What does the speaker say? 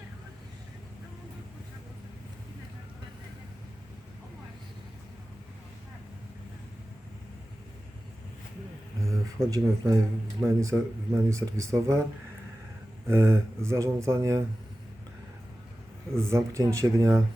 Wchodzimy w menu serwisowe, zarządzanie, zamknięcie dnia.